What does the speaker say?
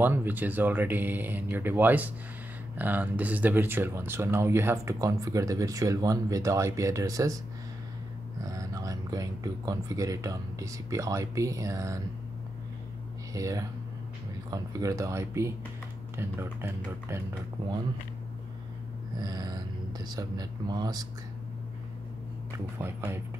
One which is already in your device, and this is the virtual one. So now you have to configure the virtual one with the IP addresses, and I'm going to configure it on TCP IP, and here we'll configure the IP 10.10.10.1 and the subnet mask 255.